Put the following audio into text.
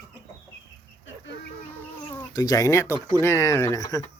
ตัวใหญ่เนี่ย ตัวผู้แน่ๆ เลยนะ